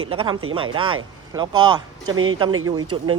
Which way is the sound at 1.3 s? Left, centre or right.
Centre.